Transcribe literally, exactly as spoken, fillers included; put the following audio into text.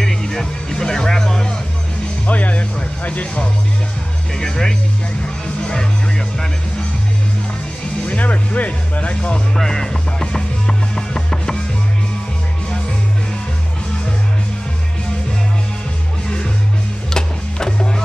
You did. You put that wrap on. Oh yeah, that's right. I did call one. Yeah. Okay, you guys ready? All right, here we go. Time it. We never switched, but I called it. Right, right, right.